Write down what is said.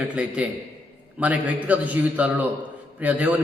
మన యొక్క వ్యక్తిగత జీవితాలలో ప్రియ దేవుని.